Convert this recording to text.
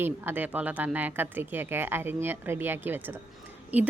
അതേപോലെ തന്നെ കത്രിക്കയൊക്കെ അരിഞ്ഞ് റെഡിയാക്കി വെച്ചത്. ഇത്.